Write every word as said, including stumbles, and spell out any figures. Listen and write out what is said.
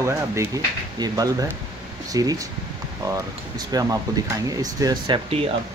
हुआ है, आप देखिए ये बल्ब है सीरीज, और इस पर हम आपको दिखाएंगे। इस तरह सेफ्टी आप।